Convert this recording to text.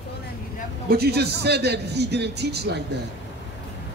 But you just said that he didn't teach like that.